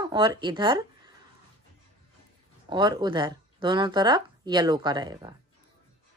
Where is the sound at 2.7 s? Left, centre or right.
Centre.